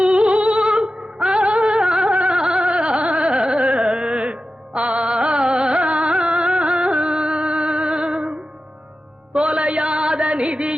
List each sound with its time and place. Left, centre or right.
0.0 s music: right
2.1 s gargling: right
2.4 s a sound: right
9.3 s music: right